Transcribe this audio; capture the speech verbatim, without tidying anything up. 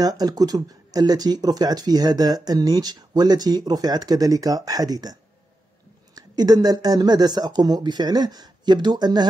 الكتب التي رفعت في هذا ال niche والتي رفعت كذلك حديثا. إذا الآن ماذا سأقوم بفعله؟ يبدو أن.